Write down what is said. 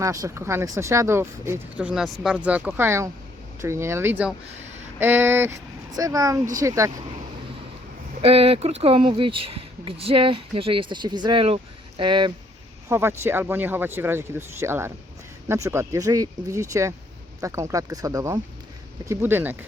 Naszych kochanych sąsiadów i tych, którzy nas bardzo kochają, czyli nie nienawidzą. Chcę Wam dzisiaj tak krótko omówić, gdzie, jeżeli jesteście w Izraelu, chować się albo nie chować się w razie, kiedy usłyszycie alarm. Na przykład, jeżeli widzicie taką klatkę schodową, taki budynek.